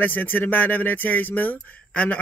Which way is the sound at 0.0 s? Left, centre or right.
Left.